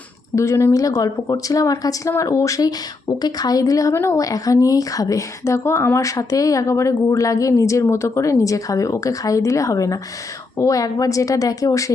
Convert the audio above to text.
দুজনে মিলে গল্প করছিলাম আর খাচ্ছিলাম। আর ও সেই ওকে খাইয়ে দিলে হবে না, ও একা নিয়েই খাবে। দেখো আমার সাথেই একেবারে গুড় লাগিয়ে নিজের মতো করে নিজে খাবে, ওকে খাইয়ে দিলে হবে না। ও একবার যেটা দেখে ও।